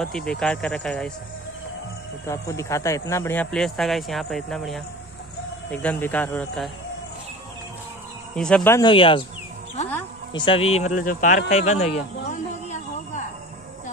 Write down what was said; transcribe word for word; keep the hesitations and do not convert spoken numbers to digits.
बहुत ही बेकार कर रखा है गाइस। तो आपको दिखाता है, इतना बढ़िया प्लेस था गाइस यहाँ पर, इतना बढ़िया, एकदम बेकार हो रखा है। ये सब बंद हो गया अब। हाँ? ये सब ये मतलब जो पार्क था ये बंद हो गया। बंद हो गया होगा।